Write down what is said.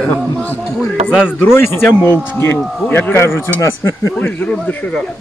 Заздросця моўчкі, як кажуць у нас. Пусть жрут доширак.